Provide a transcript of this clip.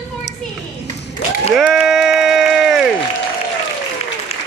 14. Yay!